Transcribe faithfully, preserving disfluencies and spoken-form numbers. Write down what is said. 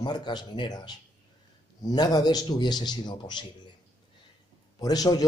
Comarcas mineras, nada de esto hubiese sido posible. Por eso yo